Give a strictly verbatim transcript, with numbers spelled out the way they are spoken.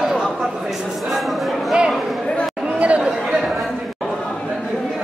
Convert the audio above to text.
ഇങ്ങനെ.